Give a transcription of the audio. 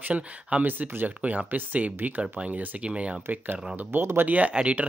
Option, हम इस project को यहाँ पे सेव भी कर पाएंगे, जैसे कि मैं यहाँ पे कर रहा हूँ। तो बहुत बढ़िया एडिटर।